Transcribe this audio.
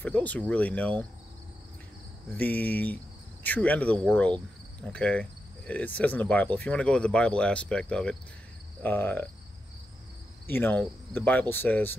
For those who really know, the true end of the world, okay, it says in the Bible, if you want to go to the Bible aspect of it, the Bible says